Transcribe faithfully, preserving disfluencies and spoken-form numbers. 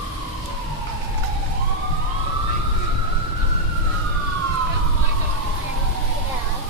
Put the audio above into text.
(no speech)